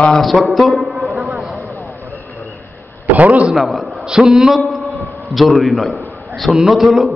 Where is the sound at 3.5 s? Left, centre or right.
Centre.